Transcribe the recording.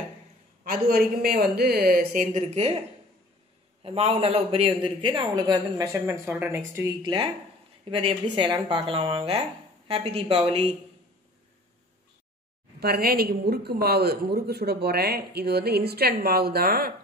அது வரைக்குமே வந்து சேர்ந்துருக்கு. மாவு நல்லா உபரி வந்துருக்கு. நான் உங்களுக்கு வந்து மெஷர்மெண்ட் சொல்கிறேன் நெக்ஸ்ட் வீக்கில். இப்போ அதை எப்படி செய்யலாம்னு பார்க்கலாம் வாங்க. ஹாப்பி தீபாவளி. பாருங்கள், இன்றைக்கி முறுக்கு மாவு, முறுக்கு சுட போகிறேன். இது வந்து இன்ஸ்டன்ட் மாவு தான்.